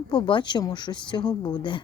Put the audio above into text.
Побачимо, що з цього буде.